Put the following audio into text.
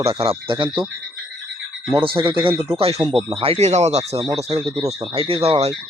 খারাপ দেখেন তো, মোটরসাইকেল থেকে কিন্তু ঢোকাই সম্ভব না, হাইটে যাওয়া যাচ্ছে না, মোটরসাইকেল তো দূরস্থ, হাইটে যাওয়াই।